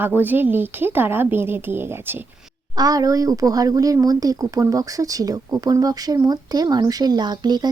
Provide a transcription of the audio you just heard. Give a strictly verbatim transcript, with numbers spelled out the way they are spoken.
কাগজে লিখে তারা বেঁধে দিয়ে গেছে। আর ওই উপহারগুলির মধ্যে কুপন বক্সও ছিল। কুপন বক্সের মধ্যে মানুষের লাক লেখা।